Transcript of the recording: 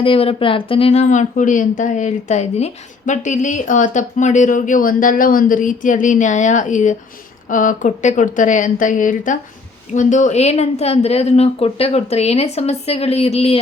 ದೇವರ ಪ್ರಾರ್ಥನೆನ ಮಾಡ್ಕೊಡಿ ಅಂತ ಹೇಳ್ತಾ ಇದ್ದೀನಿ. ಬಟ್ ಇಲ್ಲಿ ತಪ್ಪು ಮಾಡಿರೋರಿಗೆ ಒಂದಲ್ಲ ಒಂದು ರೀತಿಯಲ್ಲಿ ನ್ಯಾಯ ಕೊಟ್ಟೆ ಕೊಡ್ತಾರೆ ಅಂತ ಹೇಳ್ತಾ, ಒಂದು ಏನಂತ ಅಂದರೆ ಅದನ್ನು ಕೊಟ್ಟೆ ಕೊಡ್ತಾರೆ. ಏನೇ ಸಮಸ್ಯೆಗಳು ಇರಲಿ.